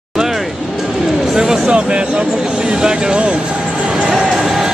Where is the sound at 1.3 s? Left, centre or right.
Centre.